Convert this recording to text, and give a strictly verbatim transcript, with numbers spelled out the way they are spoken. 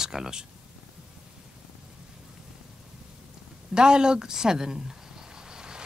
Δάσκαλος. Dialogue seven.